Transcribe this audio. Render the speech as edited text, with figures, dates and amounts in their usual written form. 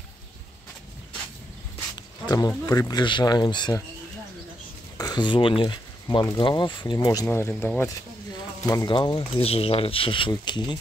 Это мы приближаемся к зоне мангалов, где можно арендовать мангалы. Здесь же жарят шашлыки.